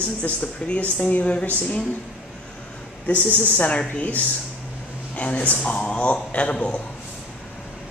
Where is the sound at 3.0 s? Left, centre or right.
Left.